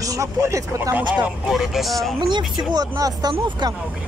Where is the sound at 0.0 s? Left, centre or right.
Right.